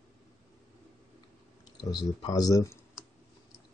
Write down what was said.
Those are the positive.